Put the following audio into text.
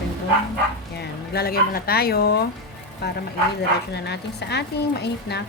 Yan, maglalagay muna tayo para mainit. Diretso na natin sa ating mainit na